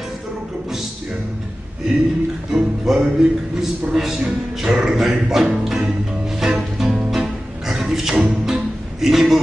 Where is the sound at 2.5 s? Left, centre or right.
Centre.